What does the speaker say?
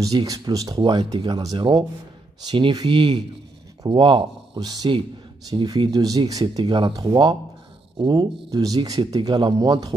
2x plus 3 est égal à 0 signifie quoi aussi? Signifie 2x est égal à 3 ou 2x est égal à moins 3.